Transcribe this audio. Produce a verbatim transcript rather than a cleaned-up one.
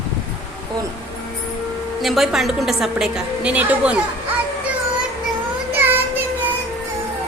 పోను నేను, పోయి పండుకుంటా సప్పుడేక. నేను ఎటు పోను.